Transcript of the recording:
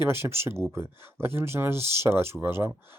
Właśnie przygłupy. Takich ludzi należy strzelać, uważam.